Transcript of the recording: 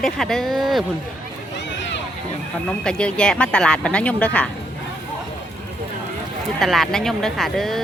เด้อค่ะเด้อพุ่น ขนมก็เยอะแยะมาตลาดบ้านนายมเด้อค่ะ อยู่ตลาดนายมเด้อค่ะเด้